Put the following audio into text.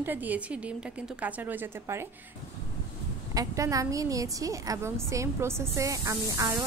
ডিমটা দিয়েছি, ডিমটা কিন্তু কাঁচা রয়ে যেতে পারে। একটা নামিয়ে নিয়েছি এবং সেম প্রসেসে আমি আরও